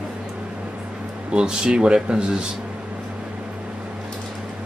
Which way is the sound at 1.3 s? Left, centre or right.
Right.